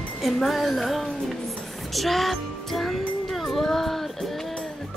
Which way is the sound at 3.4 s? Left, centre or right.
Centre.